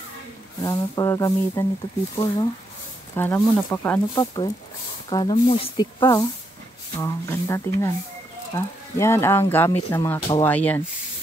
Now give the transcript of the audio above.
Marami paggagamitan nito, people, no? Kala mo napaka ano pa po eh. Kala mo stick pa, oh. Oh, ganda tingnan. Ha? Yan ang gamit ng mga kawayan.